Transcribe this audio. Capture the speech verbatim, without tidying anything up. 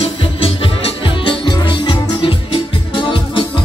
(no speech)